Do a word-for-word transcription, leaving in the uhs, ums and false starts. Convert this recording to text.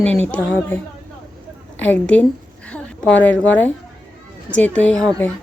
মেনে নিতে হবে, একদিন পরের ঘরে যেতেই হবে।